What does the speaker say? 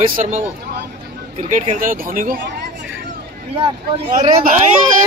रोहित शर्मा को। क्रिकेट खेलता है धोनी को। विराट कोहली। अरे भाई।